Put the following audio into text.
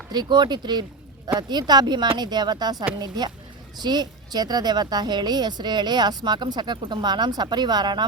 ತ್ರಿಕೋಟಿ ತೀರ್ಥಾಭಿಮಾನಿ ದೇವತಾ ಸನ್ನಿಧ್ಯ ಶ್ರೀ ಕ್ಷೇತ್ರ ದೇವತಾ ಹೇಳಿ ಹೆಸರು ಹೇಳಿ. ಅಸ್ಮಾಕಂ ಸಕ ಕುಟುಂಬಾನಾಂ ಸಪರಿವಾರಾಣಾಂ.